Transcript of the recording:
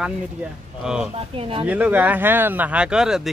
मिट गया। ये लोग आए हैं नहाकर।